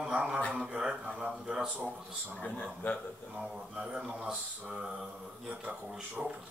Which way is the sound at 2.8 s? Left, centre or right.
Left.